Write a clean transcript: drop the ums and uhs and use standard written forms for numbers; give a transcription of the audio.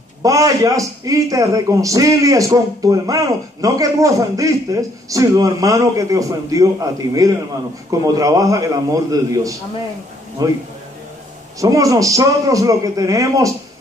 Vayas y te reconcilies con tu hermano. No que tú ofendiste, sino hermano que te ofendió a ti. Miren, hermano, cómo trabaja el amor de Dios. Amén. Hoy somos nosotros los que tenemos.